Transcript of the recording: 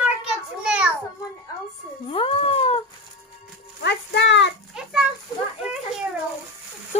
Market snail. Someone else's. Wow! What's that? It's a superhero.